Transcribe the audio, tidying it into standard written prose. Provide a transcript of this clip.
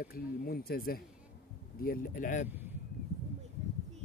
المنتزه ديال الالعاب.